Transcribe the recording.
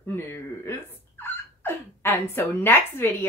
News. And so next video,